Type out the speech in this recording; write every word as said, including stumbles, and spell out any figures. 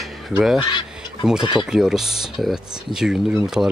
Ve yumurta topluyoruz. Evet, iki gündür yumurtalar.